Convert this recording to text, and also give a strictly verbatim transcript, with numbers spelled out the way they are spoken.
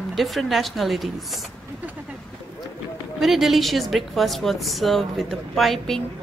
Different nationalities. Very delicious breakfast was served with a piping.